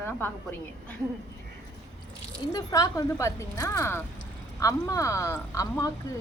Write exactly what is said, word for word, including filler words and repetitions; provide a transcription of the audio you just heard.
தான் பார்க்க போகிறீங்க. இந்த ஃப்ராக் வந்து பார்த்தீங்கன்னா அம்மா அம்மாவுக்கு.